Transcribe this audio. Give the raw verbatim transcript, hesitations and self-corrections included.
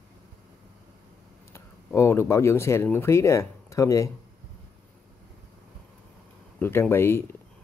Ồ, được bảo dưỡng xe miễn phí nè, thơm vậy. Được trang bị.